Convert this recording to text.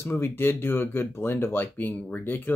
This movie did do a good blend of like being ridiculous.